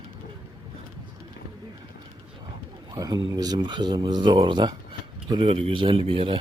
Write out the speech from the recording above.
Bakın bizim kızımız da orada duruyor güzel bir yere.